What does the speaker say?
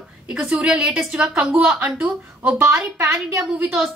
ఇక సూర్య లేటెస్ట్ గా కంగువా అంటూ ఓ భారీ పాన్ ఇండియా మూవీతో.